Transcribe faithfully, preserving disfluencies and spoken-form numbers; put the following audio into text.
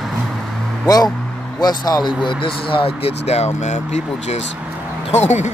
Well, West Hollywood, this is how it gets down, man. People just don't.